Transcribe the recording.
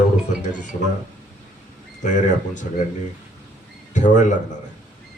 उतरण्याची सुद्धा तयारी आपण सगळ्यांनी ठेवायला लागणार आहे.